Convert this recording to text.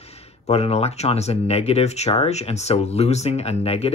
But an electron is a negative charge, and so losing a negative